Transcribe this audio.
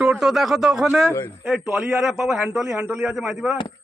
টোটো দেখো তো ওখানে। এই টলি আরে পাবো, hand trolley, hand trolley আছে মাইতিপাড়া।